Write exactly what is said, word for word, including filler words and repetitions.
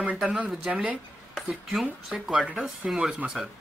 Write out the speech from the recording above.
Internal with जेमले, फिर Q से quadratus femoris muscle.